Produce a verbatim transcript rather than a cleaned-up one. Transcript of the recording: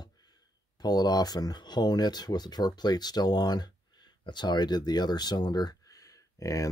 Pull it off and hone it with the torque plate still on. That's how I did the other cylinder. And